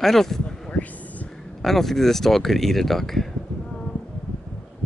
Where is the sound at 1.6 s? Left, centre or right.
Centre.